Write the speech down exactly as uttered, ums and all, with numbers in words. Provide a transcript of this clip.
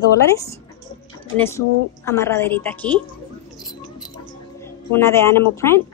dólares. Tiene su amarraderita aquí. Una de Animal Print.